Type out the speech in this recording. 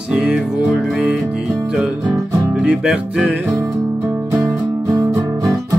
Si vous lui dites liberté.